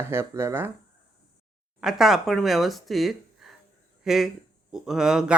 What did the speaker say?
आहे आपल्याला. आता आपण व्यवस्थित हे.